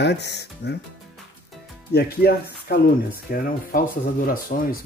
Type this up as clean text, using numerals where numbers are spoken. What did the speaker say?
Né? E aqui as calúnias, que eram falsas adorações,